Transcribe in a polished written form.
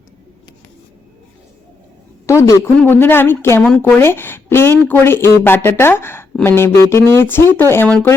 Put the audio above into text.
তো দেখুন বন্ধুরা, আমি কেমন করে প্লেন করে এই বাটাটা মানে বেটে নিয়েছি। তো এমন করে।